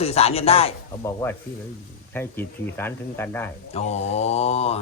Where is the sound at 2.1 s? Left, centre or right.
Centre.